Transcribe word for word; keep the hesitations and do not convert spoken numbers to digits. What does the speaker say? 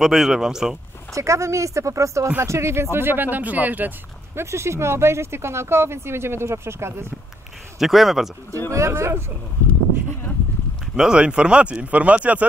Podejrzewam, są. Ciekawe miejsce po prostu oznaczyli, więc ludzie A my tak będą prywatnie. Przyjeżdżać. My przyszliśmy obejrzeć tylko naokoło, więc nie będziemy dużo przeszkadzać. Dziękujemy bardzo. Dziękujemy. No za informację. Informacja.